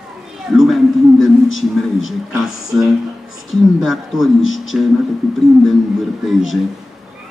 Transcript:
Lumea întinde luci și mreje ca să schimbe actorii în scenă, te cuprinde în vârteje.